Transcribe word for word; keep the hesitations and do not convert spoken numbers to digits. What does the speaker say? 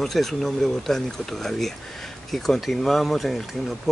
No sé su nombre botánico todavía. Aquí continuamos en el Tecnopolo.